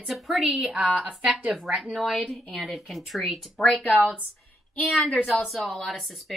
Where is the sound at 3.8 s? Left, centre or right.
Left.